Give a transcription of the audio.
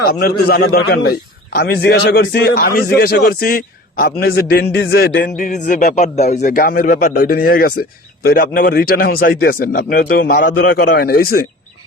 আপনার তো জানার দরকার নাই। আমি জিজ্ঞাসা করছি আপনি যে ডেন্ডির যে ব্যাপারটা, ওই যে গামের ব্যাপারটা, ওইটা নিয়ে গেছে, তো এটা আপনি আবার রিটার্ন এখন চাইতে আছেন। আপনার তো মারাধরা করা হয় না, হয়েছে?